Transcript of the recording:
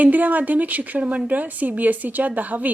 केंद्रीय माध्यमिक शिक्षण मंडळ सीबीएसईच्या 10वी.